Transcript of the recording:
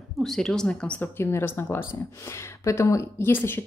Ну, серьезные конструктивные разногласия. Поэтому, если считаете,